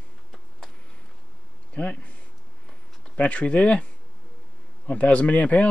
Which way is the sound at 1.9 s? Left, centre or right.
Centre.